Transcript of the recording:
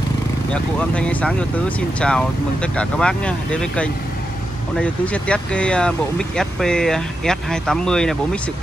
Nhà cụ âm thanh ánh sáng Châu Tứ xin chào mừng tất cả các bác nhé đến với kênh. Hôm nay Châu Tứ sẽ test cái bộ mic SP S280 này, bộ mic sự.